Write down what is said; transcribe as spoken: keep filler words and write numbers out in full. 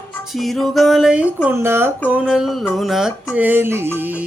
చిరుగాలై కొండ కోనల్లోన తేలి.